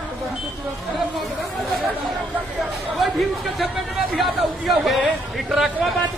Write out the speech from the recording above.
कोई भी उसके चपेट में भी आता उगिया हुआ। ट्रकवा बात।